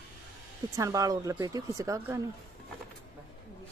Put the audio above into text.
पीछा बाल और लपेटी खिंचका नहीं।